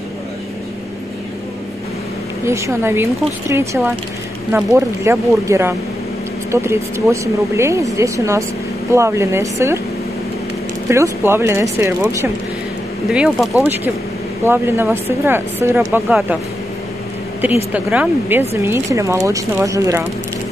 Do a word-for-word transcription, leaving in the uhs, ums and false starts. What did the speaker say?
Еще новинку встретила. Набор для бургера. сто тридцать восемь рублей. Здесь у нас плавленый сыр плюс плавленый сыр. В общем, две упаковочки плавленного сыра, сыра Богатов. триста грамм без заменителя молочного жира.